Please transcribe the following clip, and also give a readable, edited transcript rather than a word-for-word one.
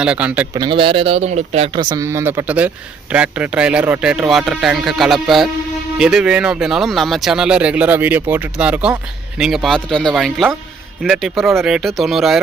Contact பண்ணுங்கள். வேறு ஏதாவது உங்களுக்கு டிராக்டர் சம்மந்தப்பட்டது, tractor, trailer, rotator, water tank, கலப்பை எது வேணும் அப்படின்னாலும் நம்ம சேனலில் ரெகுலராக வீடியோ போட்டுட்டு தான் இருக்கோம். நீங்கள் பார்த்துட்டு வந்து வாங்கிக்கலாம். இந்த டிப்பரோட ரேட்டு 90,000.